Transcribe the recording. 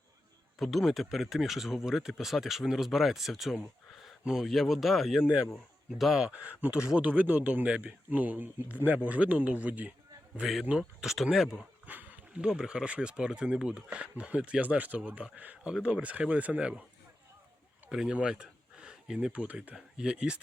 Подумайте перед тим, як щось говорити, писати, якщо ви не розбираєтеся в цьому. Ну, є вода, є небо. Да. Ну то ж воду видно в небі. Ну, небо ж видно в воді. Видно, то ж то небо. Добре, хорошо, я спорити не буду. Ну, я знаю, що це вода. Але добре, хай буде це небо. Приймайте і не путайте. Є істина.